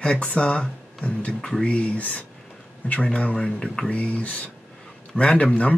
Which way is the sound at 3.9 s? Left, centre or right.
Left.